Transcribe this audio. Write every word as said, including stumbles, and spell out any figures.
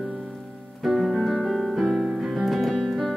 (no speech)